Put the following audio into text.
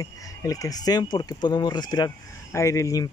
el que estén, porque podemos respirar aire limpio.